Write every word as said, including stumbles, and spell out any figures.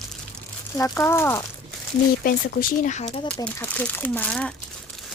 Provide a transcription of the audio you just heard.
แล้วก็ มีเป็นสกุชี่นะคะ ก็จะเป็นคัพเค้กคุมะ